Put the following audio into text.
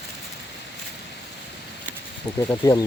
นี่คือกระเทียม